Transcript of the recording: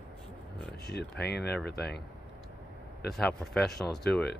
She just painting everything. That's how professionals do it.